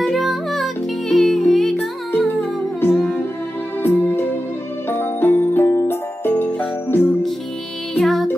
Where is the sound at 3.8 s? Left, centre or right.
Left.